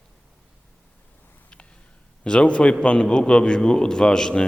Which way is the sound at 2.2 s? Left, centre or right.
Left.